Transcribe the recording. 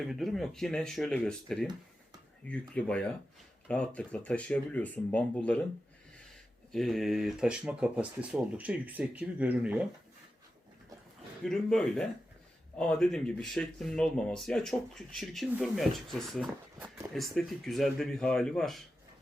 Bir durum yok. Yine şöyle göstereyim. Yüklü bayağı. Rahatlıkla taşıyabiliyorsun. Bambuların taşıma kapasitesi oldukça yüksek gibi görünüyor. Ürün böyle. Ama dediğim gibi şeklinin olmaması ya çok çirkin durmuyor açıkçası. Estetik güzel de bir hali var.